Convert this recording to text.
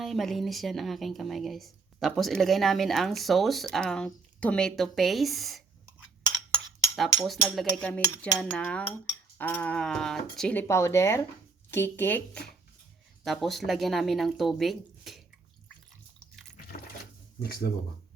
Malinis yan ang aking kamay, guys. Tapos ilagay namin ang sauce, ang tomato paste. Tapos naglagay kami dyan ng chili powder, kikik. Tapos lagyan namin ng tubig. Mix na ba?